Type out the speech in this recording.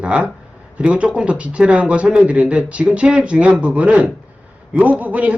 그리고 조금 더 디테일한 걸 설명드리는데 지금 제일 중요한 부분은 요 부분이.